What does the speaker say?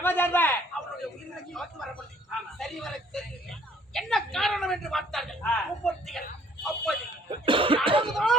அவருடைய உயிர்களை காத்து வரப்பட்டது. சரிவர தெரியவில்லை. என்ன காரணம் என்று பார்த்தார்கள் மும்மூர்த்திகள். அப்போது அழகுதான்.